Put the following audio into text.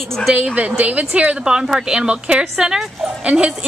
David. David's here at the Baldwin Park Animal Care Center, and his